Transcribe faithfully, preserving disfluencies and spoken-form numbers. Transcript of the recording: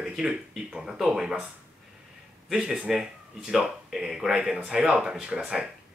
できる一本だと思います。ぜひですね、一度、えー、ご来店の際はお試しください。